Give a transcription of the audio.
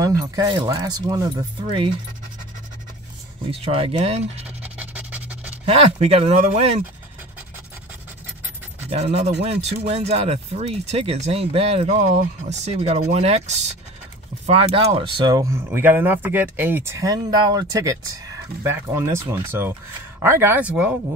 Okay, last one of the three. Please try again. Ha, we got another win. We got another win. 2 wins out of 3 tickets. Ain't bad at all. Let's see, we got a 1X for $5. So we got enough to get a $10 ticket back on this one. So, all right, guys. Well,